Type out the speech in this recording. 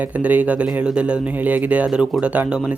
ಯಾಕೆಂದರೆ ಈಗಾಗಲೇ ಹೇಳುವುದೆಲ್ಲವನ್ನು ಹೇಳಿಯಾಗಿದೆ. ಆದರೂ ಕೂಡ ತಾಂಡವ.